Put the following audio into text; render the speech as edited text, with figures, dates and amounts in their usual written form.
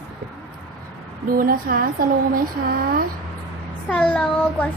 ดูนะคะ slow ไหมคะ Slow กว่า